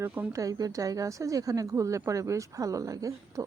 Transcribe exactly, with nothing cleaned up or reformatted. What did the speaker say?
এরকম টাইপের জায়গা আছে যেখানে ঘুরলে পরে বেশ ভালো লাগে। তো।